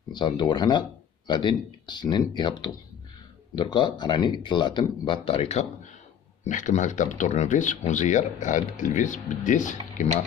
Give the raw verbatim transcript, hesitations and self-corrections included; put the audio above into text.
ندور هنا غادي السنين يهبطوا. دركا راني طلعتهم بهاد الطريقة، نحكم هكذا بالتورنفيس ونزير هاد ال vis بال dix كيما.